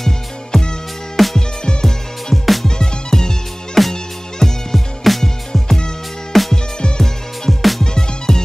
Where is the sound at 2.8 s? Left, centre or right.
Centre.